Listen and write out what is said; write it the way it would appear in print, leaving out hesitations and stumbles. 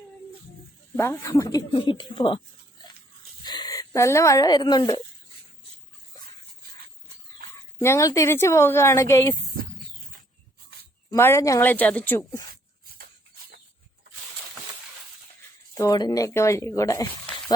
ബാ, നമുക്ക് വീട്ടിൽ പോവാം. നല്ല മഴ വരുന്നുണ്ട്. ഞങ്ങൾ തിരിച്ചു പോവുകയാണ് ഗെയ്സ്. മഴ ഞങ്ങളെ ചതിച്ചു. തോടിന്റെയൊക്കെ വഴി കൂടെ.